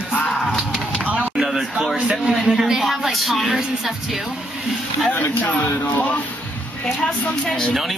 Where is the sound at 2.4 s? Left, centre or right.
Centre.